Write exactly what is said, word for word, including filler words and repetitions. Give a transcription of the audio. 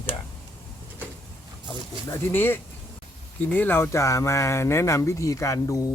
จะ เอาไปปลูกได้ทีนี้ ทีนี้เราจะมาแนะนำวิธีการดู